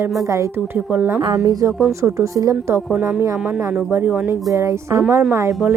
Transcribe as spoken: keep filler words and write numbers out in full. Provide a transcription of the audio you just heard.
আর মা গাড়িতে উঠে পড়লাম। আমি যখন ছোট ছিলাম তখন আমি আমার নানু বাড়ি অনেক বেড়াইছি। আমার মায় বলে।